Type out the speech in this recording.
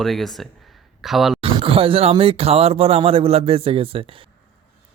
ভরে গেছে। খাওয়া কয়জন আমি খাওয়ার পর আমার এগুলা বেঁচে গেছে।